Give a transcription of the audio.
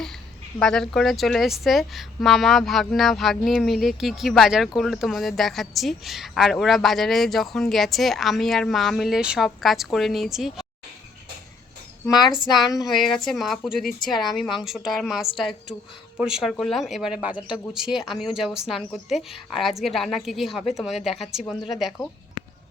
বাজার করে চলে এসছে মামা ভাগনা ভাগ্নি মিলে কি কি বাজার করলো তোমাদের দেখাচ্ছি। আর ওরা বাজারে যখন গেছে আমি আর মা মিলে সব কাজ করে নিয়েছি। মার স্নান হয়ে গেছে, মা পুজো দিচ্ছে, আর আমি মাংসটা আর মাছটা একটু পরিষ্কার করলাম। এবারে বাজারটা গুছিয়ে আমিও যাব স্নান করতে। আর আজকে রান্না কী কী হবে তোমাদের দেখাচ্ছি বন্ধুরা, দেখো।